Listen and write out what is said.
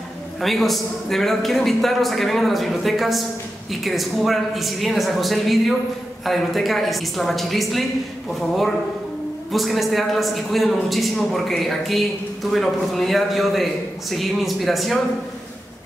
Amigos, de verdad quiero invitarlos a que vengan a las bibliotecas y que descubran, y si vienen a San José el Vidrio, a la biblioteca Ixtlamachilistli, por favor, busquen este atlas y cuídenlo muchísimo, porque aquí tuve la oportunidad yo de seguir mi inspiración.